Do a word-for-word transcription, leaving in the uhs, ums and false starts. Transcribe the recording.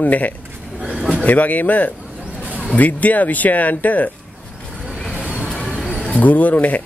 නැහැ. ඒ වගේම විද්‍යා විෂයන්ට ගුරුවරු නැහැ.